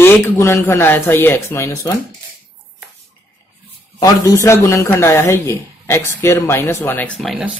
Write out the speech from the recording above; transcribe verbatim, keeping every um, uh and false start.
एक गुणनखंड आया था ये x minus one और दूसरा गुणनखंड आया है ये x square minus one x minus.